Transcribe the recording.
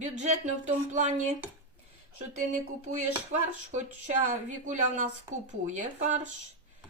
Бюджетно в тому плані, що ти не купуєш фарш, хоча Вікуля в нас купує фарш.